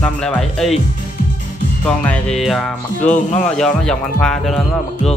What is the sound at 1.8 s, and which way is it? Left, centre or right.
Speech, centre.